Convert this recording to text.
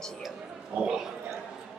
To you.